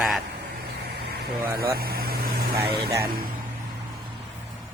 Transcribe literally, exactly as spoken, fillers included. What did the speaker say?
าด ตัวรถ ใบดัน